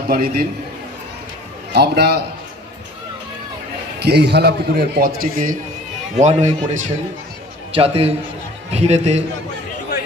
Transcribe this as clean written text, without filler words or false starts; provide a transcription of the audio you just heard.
বাড়িয়ে দিন। আমরা এই হেলাপুকুরের পথটিকে ওয়ান ওয়ে করেছেন যাতে ভিড়েতে।